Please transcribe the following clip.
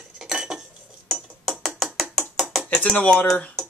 It's in the water.